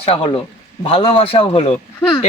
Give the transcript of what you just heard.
হলো, ভালোবাসাও হলো।